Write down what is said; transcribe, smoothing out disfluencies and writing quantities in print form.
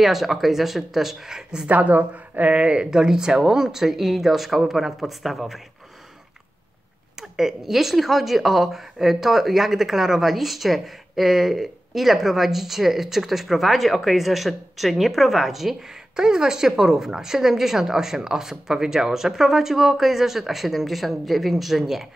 Że OK Zeszyt też zda do liceum czy i do szkoły ponadpodstawowej. Jeśli chodzi o to, jak deklarowaliście, ile prowadzicie, czy ktoś prowadzi OK Zeszyt, czy nie prowadzi, to jest właściwie porówno. 78 osób powiedziało, że prowadziło OK Zeszyt, a 79, że nie.